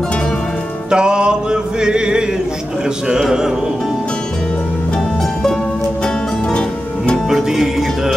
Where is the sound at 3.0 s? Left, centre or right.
Centre.